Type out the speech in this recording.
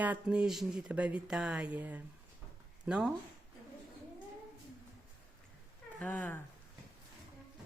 Нижній тебе вітає. Ну? Так.